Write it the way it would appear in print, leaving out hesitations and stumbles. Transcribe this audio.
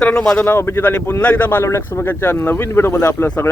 मित्रांनो, माझं नाव अभिजित आणि पुन्हा एकदा मालवण एक्सप्रेसच्या नवीन व्हिडिओमध्ये आपलं सगळ्या.